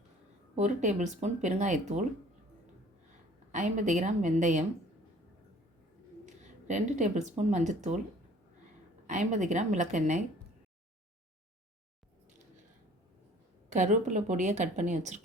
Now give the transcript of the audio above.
1 table spoon பெருங்காயத்தூள், 50 gram வெந்தயம், 2 table spoon மஞ்சத்தூள், 50 கிராம் விளக்கெண்ணெய், கருவேப்பிலை பொடியை கட் பண்ணி வச்சுருக்கோம்.